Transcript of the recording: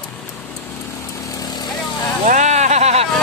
Wah.